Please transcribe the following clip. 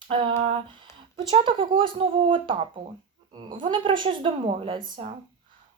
Початок якогось нового етапу. Вони про щось домовляться.